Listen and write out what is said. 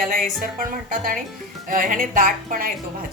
याला एसर पण म्हणतात आणि ह्याने दाटपणा येतो भाजी.